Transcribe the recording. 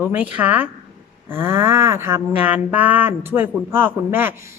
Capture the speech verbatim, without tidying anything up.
รู้ไหมคะ อ่าทำงานบ้านช่วยคุณพ่อคุณแม่